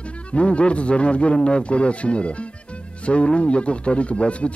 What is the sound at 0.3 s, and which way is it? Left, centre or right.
Speech, left.